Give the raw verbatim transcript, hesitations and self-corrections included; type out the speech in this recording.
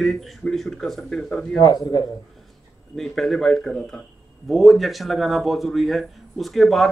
Video shoot कर सकते हो सर जी? हाँ सर, कर रहे हैं। नहीं, पहले बाइट कर रहा था। वो इंजेक्शन लगाना बहुत ज़रूरी है। उसके बाद।